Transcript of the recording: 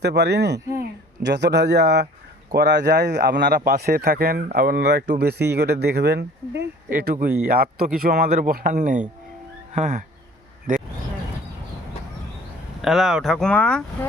পারিনি। যতটা যা করা যায়, আপনারা পাশে থাকেন, আপনারা একটু বেশি করে দেখবেন, এটুকুই, আর তো কিছু আমাদের বলার নেই। হ্যাঁ, এলাও ঠাকুমা।